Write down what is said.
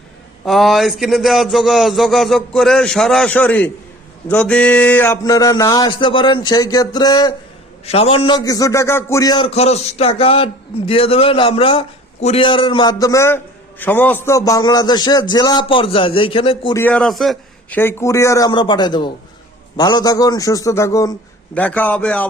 স্ক্রিনে দেওয়া যোগাযোগ করে সরাসরি যদি আপনারা না আসতে পারেন, সেই ক্ষেত্রে সামান্য কিছু টাকা কুরিয়ার খরচ টাকা দিয়ে দেবেন। আমরা কুরিয়ারের মাধ্যমে সমস্ত বাংলাদেশে জেলা পর্যায়ে যেখানে কুরিয়ার আছে সেই কুরিয়ারে আমরা পাঠিয়ে দেবো। ভালো থাকুন, সুস্থ থাকুন, দেখা হবে।